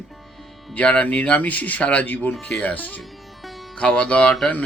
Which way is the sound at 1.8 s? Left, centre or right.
Left.